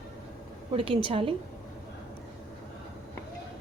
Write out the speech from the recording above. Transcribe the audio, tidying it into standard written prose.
ఉడికించాలి.